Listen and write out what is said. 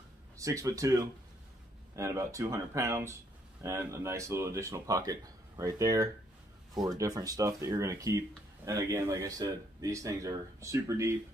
6'2" and about 200 pounds, and a nice little additional pocket right there for different stuff that you're going to keep. And again, like I said, these things are super deep.